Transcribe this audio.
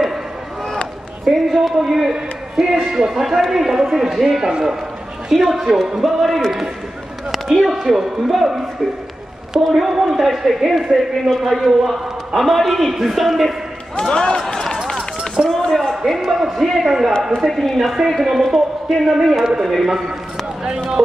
戦場という生死の境目に立たせる自衛官の命を奪われるリスク、命を奪うリスク、その両方に対して現政権の対応はあまりにずさんです。このままでは現場の自衛官が無責任な政府のもと危険な目に遭うことになります。